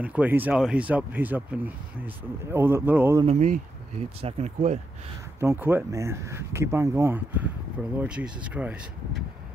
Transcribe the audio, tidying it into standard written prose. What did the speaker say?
Gonna quit. He's out. He's up. He's up, and he's older, a little older than me. He's not gonna quit. Don't quit, man. Keep on going for the Lord Jesus Christ.